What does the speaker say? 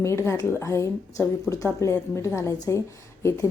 मीठ घातलं आहे, चवीपुरतं आपल्या यात मीठ घालायचं आहे. येथे.